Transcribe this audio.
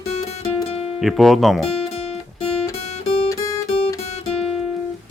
І по одному.